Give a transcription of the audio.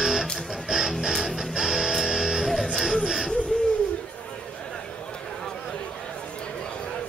Yeah, it's good. Woohoo!